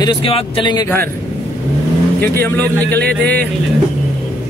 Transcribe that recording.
फिर उसके बाद चलेंगे घर, क्योंकि हम लोग निकले थे।